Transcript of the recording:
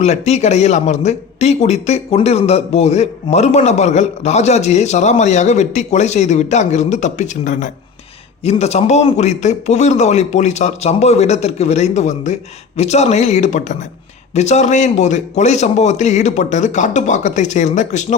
உள்ள டீ கடையில் அமர்ந்து டீ குடித்து கொண்டிருந்த போது மர்ம நபர்கள் ராஜாஜியை சராமரியாக வெட்டி கொலை செய்துவிட்டு அங்கிருந்து தப்பிச் சென்றனர். இந்த சம்பவம் குறித்து பூவிருந்தவல்லி போலீசார் சம்பவ இடத்திற்கு விரைந்து வந்து விசாரணையில் ஈடுபட்டனர். விசாரணையின் போது கொலை சம்பவத்தில் ஈடுபட்டது காட்டுப்பாக்கத்தை சேர்ந்த.